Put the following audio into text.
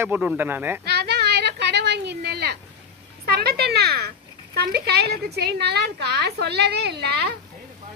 போட்டு விட்டேன் நானு. நான் தான் 1000 கடை வாங்கியிருந்தேன்ல. சம்பத்தண்ணா, தம்பி கையில இருக்க செயின் நல்லா இருக்கா? சொல்லவே இல்ல.